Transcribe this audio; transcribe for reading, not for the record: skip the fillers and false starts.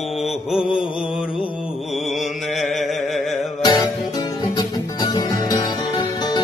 Coronela.